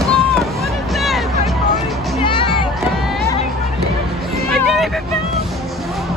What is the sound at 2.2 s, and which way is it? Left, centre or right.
Music, left.